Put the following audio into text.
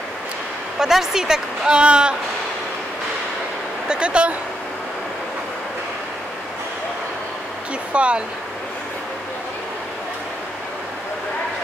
Подожди, так это кефаль.